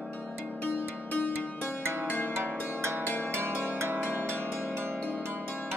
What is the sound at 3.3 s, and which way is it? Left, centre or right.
Zither, right.